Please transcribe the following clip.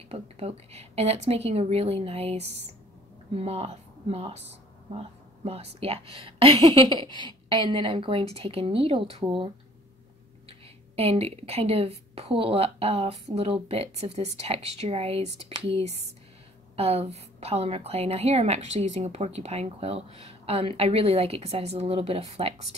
Poke, poke. And that's making a really nice moss, yeah. And then I'm going to take a needle tool and kind of pull off little bits of this texturized piece of polymer clay. Now here I'm actually using a porcupine quill. I really like it because it has a little bit of flex.